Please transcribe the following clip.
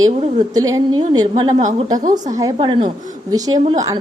దేవుడు వృత్తులన్నీ నిర్మలమగుటకు సహాయపడును. విషయములు.